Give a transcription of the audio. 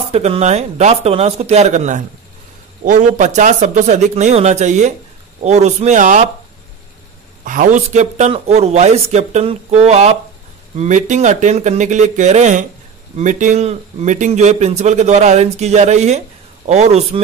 करना है, ड्राफ्ट बना उसको तैयार करना है और वो 50 शब्दों से अधिक नहीं होना चाहिए। और उसमें आप हाउस कैप्टन और वाइस कैप्टन को आप मीटिंग अटेंड करने के लिए कह रहे हैं। मीटिंग जो है प्रिंसिपल के द्वारा अरेंज की जा रही है और उसमें।